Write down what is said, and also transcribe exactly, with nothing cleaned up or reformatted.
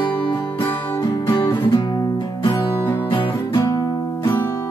(no speech)